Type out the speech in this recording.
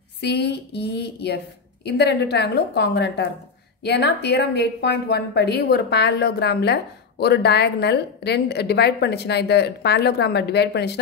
CEF இந்த ரெண்டு ட்ரையாங்கிளும் காங்க்ரண்ட்டாக இருக்கும். ஏன்னா தியரம் 8.1 படி ஒரு பேரலோகிராமில் ஒரு டயக்னல் ரெண்டு டிவைட் பண்ணிச்சுன்னா, இந்த பேரலோகிராமை டிவைட் பண்ணிச்சுன்னா.